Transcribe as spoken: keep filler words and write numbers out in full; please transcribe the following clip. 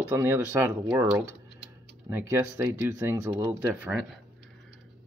On the other side of the world, and I guess they do things a little different.